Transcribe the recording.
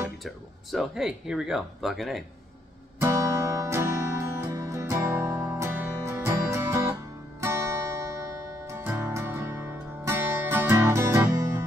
Be terrible. So, hey, here we go. Fucking A.